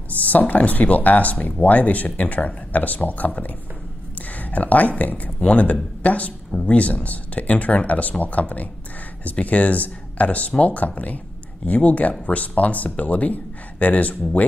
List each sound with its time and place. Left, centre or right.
0.1 s speech: left